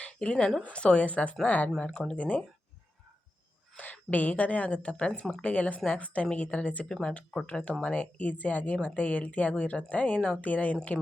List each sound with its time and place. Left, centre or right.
0.0 s a woman's voice: left
1.8 s speech: centre
2.1 s a woman's voice: left
3.8 s a woman's voice: left
6.8 s a woman's voice: centre
10.2 s speech: centre
10.4 s speech: left